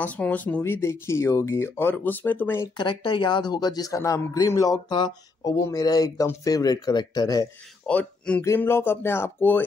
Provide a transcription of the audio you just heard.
Transformers movie देखी होगी और उसमें तुम्हें एक करेक्टर याद होगा जिसका नाम ग्रिमलॉक था और वो मेरा एकदम फेवरेट करेक्टर है। और ग्रिमलॉक अपने आप को